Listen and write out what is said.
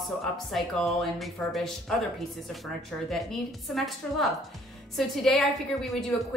Also upcycle and refurbish other pieces of furniture that need some extra love. So today I figured we would do a quick